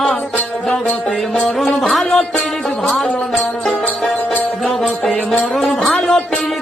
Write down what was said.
জগতে মরণ ভালো পীড়িত ভালো না, জগতে মরণ ভালো পীড়িত।